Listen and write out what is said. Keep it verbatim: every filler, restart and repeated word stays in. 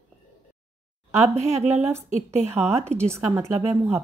अब है अगला लफ्ज़ इत्तेहाद, जिसका मतलब है मोहब्बत।